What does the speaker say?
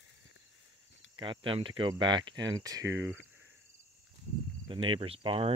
Got them to go back into the neighbor's barn.